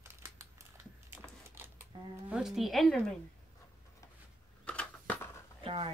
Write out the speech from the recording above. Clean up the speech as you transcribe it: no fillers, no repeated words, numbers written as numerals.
Oh, it's the Enderman. Sorry.